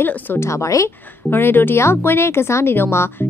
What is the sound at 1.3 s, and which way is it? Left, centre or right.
Speech, left.